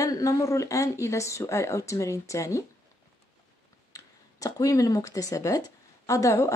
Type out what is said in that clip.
نمر الآن إلى السؤال أو التمرين الثاني. تقويم المكتسبات. أضع.